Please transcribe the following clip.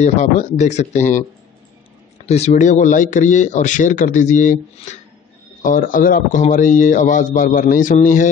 आप देख सकते हैं। तो इस वीडियो को लाइक करिए और शेयर कर दीजिए, और अगर आपको हमारे ये आवाज़ बार बार नहीं सुननी है।